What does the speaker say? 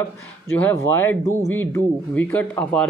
जो है why do we do wicket.